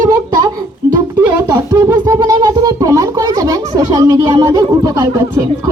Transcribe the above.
বক্তা যুক্তি ও তথ্য উপস্থাপনের মাধ্যমে প্রমাণ করে যাবেন সোশ্যাল মিডিয়া আমাদের উপকার করছে।